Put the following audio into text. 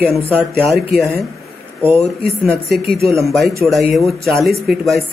के अनुसार तैयार किया है और इस नक्शे की जो लंबाई चौड़ाई है वो 40 फीट बाई।